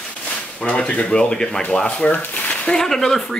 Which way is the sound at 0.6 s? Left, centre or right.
Left.